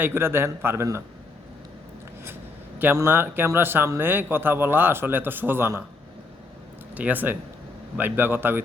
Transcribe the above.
করে দেখেন, পারবেন না। ক্যামেরার সামনে কথা বলা আসলে এত সোজা না, ঠিক আছে? ভাইবা কথা।